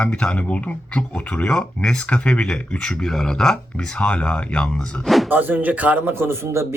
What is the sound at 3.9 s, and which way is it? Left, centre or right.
Speech, left.